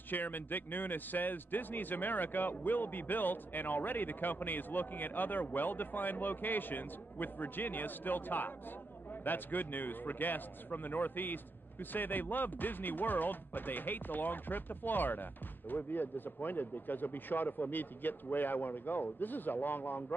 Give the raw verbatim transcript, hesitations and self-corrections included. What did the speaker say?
Chairman Dick Nunis says Disney's America will be built, and already the company is looking at other well-defined locations, with Virginia still tops. That's good news for guests from the Northeast who say they love Disney World, but they hate the long trip to Florida. We'll be disappointed because it'll be shorter for me to get to where I want to go. This is a long, long drive.